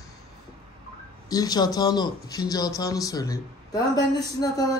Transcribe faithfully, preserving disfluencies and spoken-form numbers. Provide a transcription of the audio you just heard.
İlk hatanı o, ikinci hatanı söyleyin. Tamam, ben de sizin hatalar.